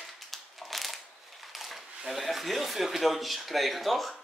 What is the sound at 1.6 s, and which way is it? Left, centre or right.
Speech, centre.